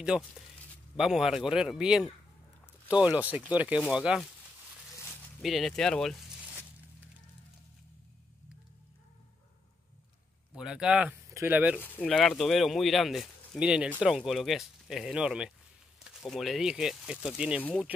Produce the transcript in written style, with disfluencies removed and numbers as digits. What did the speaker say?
Vamos a recorrer bien todos los sectores que vemos acá. Miren este árbol. Por acá suele haber un lagarto overo muy grande. Miren el tronco, lo que es enorme. Como les dije, esto tiene mucho.